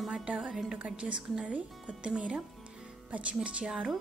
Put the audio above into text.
టమాటా 2 cut చేసుకున్నది, కొత్తిమీర, పచ్చిమిర్చి 6.